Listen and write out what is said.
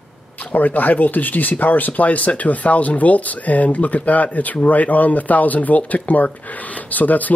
All right, the high voltage DC power supply is set to 1,000 volts, and look at that, it's right on the 1,000 volt tick mark. So that's